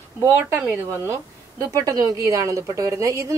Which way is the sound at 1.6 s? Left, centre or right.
Right.